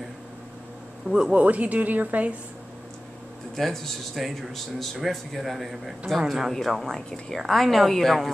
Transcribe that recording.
What would he do to your face? The dentist is dangerous, and so we have to get out of here. I know you don't like it here. I know you don't.